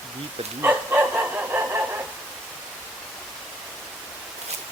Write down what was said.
Di padi.